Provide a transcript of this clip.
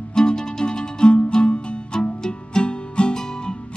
(no speech)